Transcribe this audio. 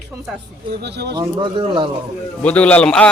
Badiul Alam.